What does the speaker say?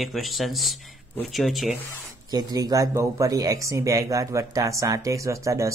Questions પૂછ્યો છે કે દ્વિઘાત બહુપદી એક્સની 2 ઘાત વત્તા 7 એક્સ વત્તા 10.